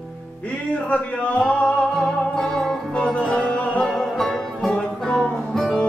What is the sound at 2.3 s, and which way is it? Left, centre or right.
Music, centre.